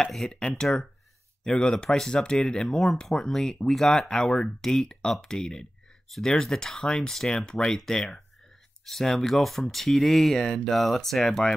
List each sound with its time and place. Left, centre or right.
0.0 s speech: centre